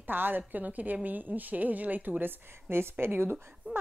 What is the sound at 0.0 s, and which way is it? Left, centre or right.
A woman's voice, right.